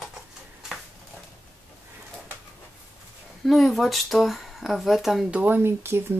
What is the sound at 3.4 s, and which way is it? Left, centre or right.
Speech, centre.